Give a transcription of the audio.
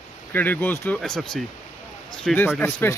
Credit goes to SFC, Street Fighters.